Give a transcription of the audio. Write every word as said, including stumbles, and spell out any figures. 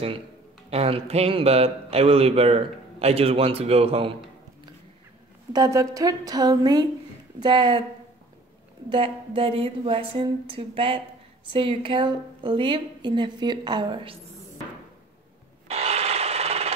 And pain, but I will be better. I just want to go home. The doctor told me that that, that it wasn't too bad, so you can leave in a few hours.